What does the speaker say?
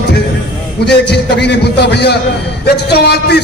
थे। मुझे एक चीज कभी नहीं भूलता भैया, 138।